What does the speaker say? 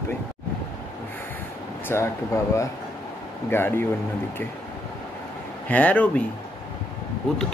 যাক বাবা, গাড়ি অন্যদিকে। হ্যাঁ রবি, ও তো।